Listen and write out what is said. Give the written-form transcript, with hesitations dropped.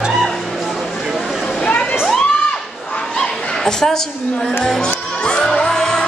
I felt you in my life.